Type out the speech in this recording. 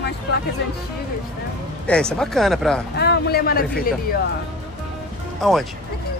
Umas placas antigas, né? É, isso é bacana pra... Ah, Mulher Maravilha ali, ó. Aonde? Aqui.